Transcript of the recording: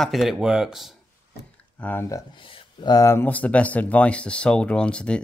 Happy that it works. And what's the best advice to solder onto the